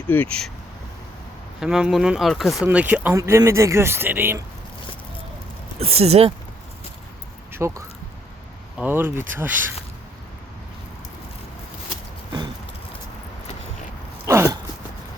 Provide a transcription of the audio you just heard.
3. Hemen bunun arkasındaki amblemi de göstereyim size. Çok ağır bir taş.